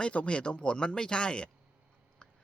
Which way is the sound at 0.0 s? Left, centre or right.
Left.